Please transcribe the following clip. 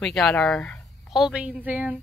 We got our pole beans in.